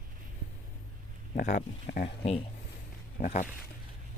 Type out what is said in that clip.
นะครับ นี่ นะครับ